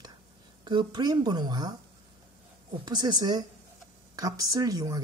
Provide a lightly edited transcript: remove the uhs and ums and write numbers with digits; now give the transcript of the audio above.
그 프레임 번호와 offset의 값을 이용하게.